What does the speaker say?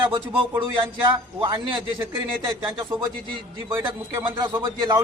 बच्चूभाऊ कडू यांच्या व अन्य जे शेतकरी नेते आहेत त्यांच्यासोबतची जी जी बैठक मुख्यमंत्र्यांसोबत जी लावली.